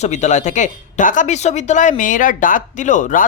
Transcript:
বিশ্ববিদ্যালয় থেকে। ঢাকা বিশ্ববিদ্যালয়ে মেয়েরা ডাক দিল।